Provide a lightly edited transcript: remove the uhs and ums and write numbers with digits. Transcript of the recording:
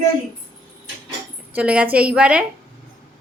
চলে গেছে এইবারে।